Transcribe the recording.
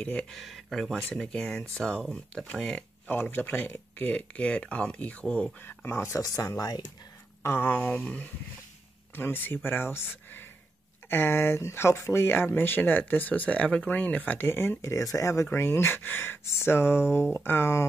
It every once and again, so the plant, all of the plant get equal amounts of sunlight. Let me see what else. And hopefully I mentioned that this was an evergreen. If I didn't, it is an evergreen. So